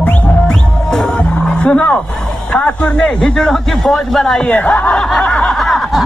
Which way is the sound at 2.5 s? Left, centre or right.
Centre.